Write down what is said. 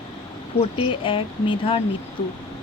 ফোটে এক মেধার মৃত্যু।